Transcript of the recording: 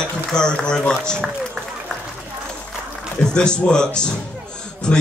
Thank you very, very much. If this works, please.